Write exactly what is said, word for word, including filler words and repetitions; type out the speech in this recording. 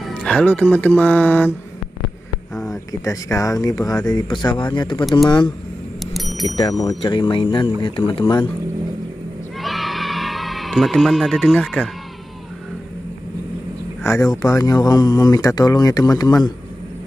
Halo teman-teman. Nah, kita sekarang nih berada di persawahannya teman-teman. Kita mau cari mainan ya teman-teman. Teman-teman ada dengarkah? Ada rupanya orang meminta tolong ya teman-teman.